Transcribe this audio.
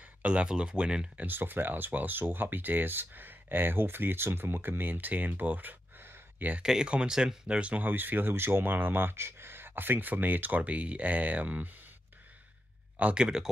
A level of winning and stuff like that as well. So happy days. Hopefully it's something we can maintain, but yeah, get your comments in. Let us know how you feel. Who was your man of the match? I think for me it's got to be, I'll give it to